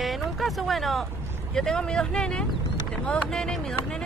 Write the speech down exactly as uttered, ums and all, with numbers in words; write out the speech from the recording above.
En un caso, bueno, yo tengo mis dos nenes, tengo dos nenes y mis dos nenes.